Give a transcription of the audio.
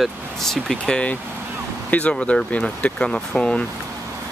At CPK. He's over there being a dick on the phone.